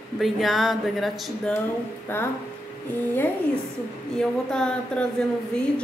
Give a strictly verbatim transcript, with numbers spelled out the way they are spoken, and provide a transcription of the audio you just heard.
Obrigada, gratidão, tá? E é isso. E eu vou tá trazendo um vídeo.